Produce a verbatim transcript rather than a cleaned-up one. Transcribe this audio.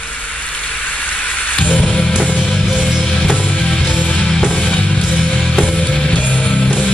(no speech)